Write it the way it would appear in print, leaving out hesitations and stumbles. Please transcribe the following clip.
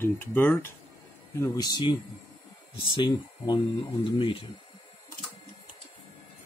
To bird, and we see the same on the meter.